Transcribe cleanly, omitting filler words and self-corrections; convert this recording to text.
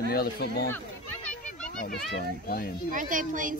The other football? Oh, this girl ain't playing. Aren't they playing?